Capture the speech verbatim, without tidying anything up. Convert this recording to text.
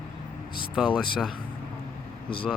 Сталася за.